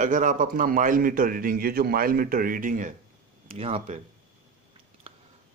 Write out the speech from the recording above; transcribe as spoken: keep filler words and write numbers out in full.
अगर आप अपना mile metre reading, ये जो mile meter reading है यहाँ पे।